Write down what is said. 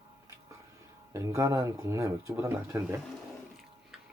엔간한 국내 맥주보단 나을 텐데.